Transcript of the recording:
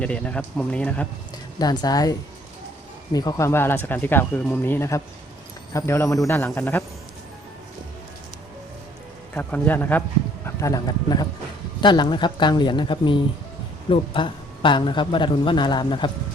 ยเดชนะครับ มุมนี้นะครับ ด้านซ้าย มีข้อความว่ารัชกาลที่ 9 คือมุมนี้นะครับ ครับเดี๋ยวเรามาดูด้านหลังกันนะครับ ครับขออนุญาตนะครับปรับด้านหลังกันนะครับ ด้านหลังนะครับ กลางเหรียญนะครับ มี รูปพระปางนะครับวัดอรุณวนารามนะครับ